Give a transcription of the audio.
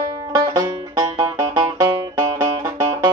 (no speech)